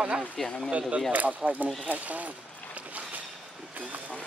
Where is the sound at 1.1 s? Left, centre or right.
Right.